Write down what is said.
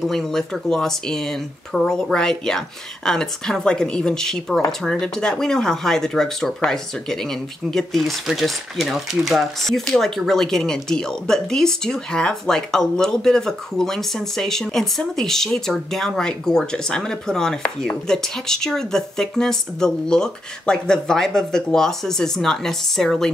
Maybelline Lifter Gloss in Pearl, right? Yeah. It's kind of like an even cheaper alternative to that. We know how high the drugstore prices are getting, and if you can get these for just, you know, a few bucks, you feel like you're really getting a deal. But these do have like a little bit of a cooling sensation, and some of these shades are downright gorgeous. I'm gonna put on a few. The texture, the thickness, the look, like the vibe of the glosses is not necessarily